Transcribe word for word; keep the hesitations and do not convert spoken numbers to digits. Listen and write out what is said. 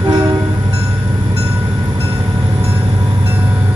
(no speech)